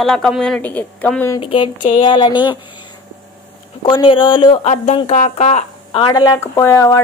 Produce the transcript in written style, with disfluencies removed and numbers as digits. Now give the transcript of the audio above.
ఎలా కమ్యూనికేట్ చేయాలని కొన్ని రోజులు అర్థం కాక ఆడలేకపోయేవాడు.